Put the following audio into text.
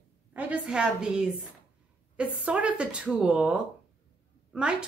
I just have these, it's sort of the tulle. My